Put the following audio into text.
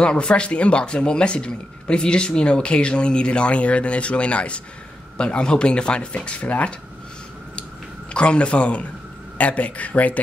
Not refresh the inbox and won't message me. But if you just, you know, occasionally need it on here, then it's really nice. But I'm hoping to find a fix for that. Chromatophone, epic right there.